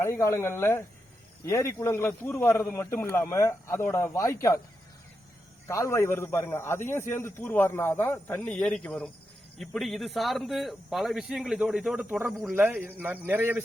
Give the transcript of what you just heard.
மழை காலங்களில் ஏரி குளங்களை தூர்வாடுறது மட்டும் இல்லாம அதோட வாய்க்கால் கால்வாய் வருது பாருங்க, அதையும் சேர்ந்து தூர்வாரினாதான் தண்ணி ஏரிக்கு வரும். இப்படி இது சார்ந்து பல விஷயங்கள் இதோட தொடர்பு உள்ள நிறைய.